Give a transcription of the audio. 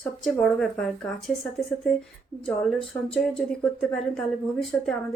সবচেয়ে বড় ব্যাপার। গাছের সাথে সাথে জলের সঞ্চয়ও যদি করতে পারেন, তাহলে ভবিষ্যতে আমাদের।